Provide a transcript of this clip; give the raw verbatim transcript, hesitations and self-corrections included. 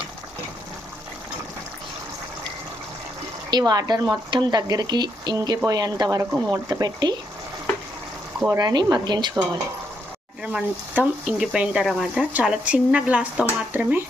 ఈ వాటర్ మొత్తం దగ్గరికి ఇంకిపోయేంత వరకు మూత పెట్టి కూరని మగ్గించుకోవాలి. వాటర్ మొత్తం ఇంకిపోయిన తర్వాత చాలా చిన్న గ్లాస్తో మాత్రమే.